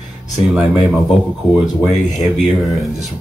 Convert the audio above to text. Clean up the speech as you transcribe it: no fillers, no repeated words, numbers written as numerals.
Seemed like made my vocal cords way heavier and just.